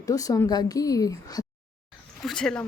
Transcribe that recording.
So ಹಂಗಾಗಿ ಪೂಜೆ ಎಲ್ಲ.